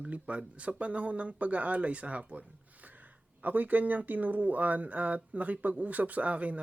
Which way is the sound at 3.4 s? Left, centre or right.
Right.